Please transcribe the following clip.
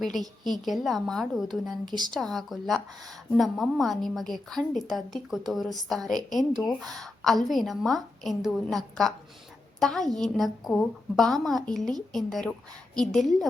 ಬಿಡಿ, ಹೀಗೆಲ್ಲ ಮಾಡೋದು ನನಗಿಷ್ಟ ಆಗೋಲ್ಲ. ನಮ್ಮಮ್ಮ ನಿಮಗೆ ಖಂಡಿತ ದಿಕ್ಕು ತೋರಿಸ್ತಾರೆ ಎಂದು ಅಲ್ವೇನಮ್ಮ ಎಂದು ನಕ್ಕ. ತಾಯಿ ನಕ್ಕು ಬಾಮ್ಮ ಇಲ್ಲಿ ಎಂದರು. ಇದೆಲ್ಲ.